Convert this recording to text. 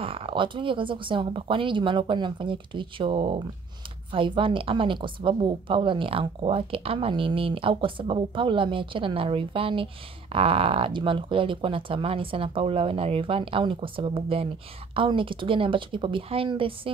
Watu wengi wakaweza kusema kwamba kwa nini Juma Lokole anamfanyia kitu hicho Fahyvanny, ama ni kwa sababu Paula ni anko wake, ama ni nini, au kwa sababu Paula ameachana na Rayvanny, Juma Lokole alikuwa anatamani sana Paula awe na Rayvanny, au ni kwa sababu gani, au ni kitu gani ambacho kipo behind the scene.